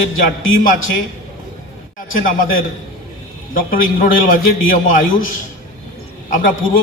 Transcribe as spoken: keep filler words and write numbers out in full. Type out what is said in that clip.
যা টিম আছে, আছেন আমাদের ডক্টর ইন্দ্রনীল বাজি, ডিএমও আয়ুষ। আমরা পূর্ব।